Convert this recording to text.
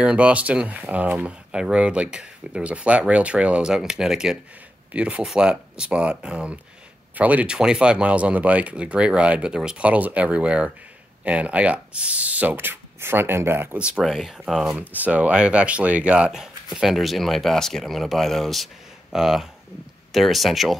Here in Boston, I rode, like, there was a flat rail trail. I was out in Connecticut, beautiful flat spot. Probably did 25 miles on the bike. It was a great ride, but there was puddles everywhere, and I got soaked front and back with spray. So I have actually got the fenders in my basket. I'm going to buy those. They're essential.